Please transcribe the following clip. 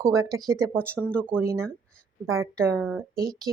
খুব একটা খেতে পছন্দ করি না, বাট এই কেক।